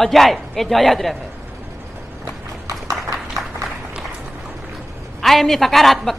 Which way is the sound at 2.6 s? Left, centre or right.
Right.